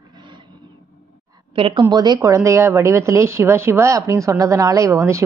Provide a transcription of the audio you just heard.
பிறக்கும்போதே குழந்தைய வடிவத்திலே சிவ சிவ அப்படின்னு சொன்னதுனால இவ வந்து.